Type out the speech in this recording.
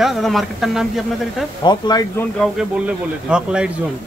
দাদা, মার্কেটটার নাম কি আপনাদের এটা? হক লাইট জোন, কাউকে বললে বলে দিবে। হক লাইট জোন।